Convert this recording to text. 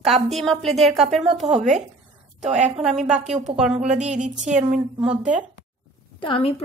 Cup দিয়ে মাপলে 1.5 কাপের মতো হবে। তো এখন আমি বাকি উপকরণগুলো দিয়ে দিচ্ছি এর মধ্যে। তো আমি